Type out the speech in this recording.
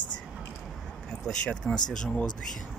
Такая площадка на свежем воздухе.